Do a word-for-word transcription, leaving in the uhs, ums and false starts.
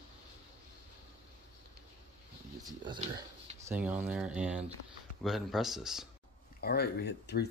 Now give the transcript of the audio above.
Get the other thing on there and go ahead and press this. All right, we hit three.